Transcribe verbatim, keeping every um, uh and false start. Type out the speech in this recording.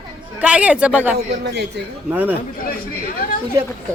काय घ्यायचं बघा. नाही नाही. पूजा फक्त.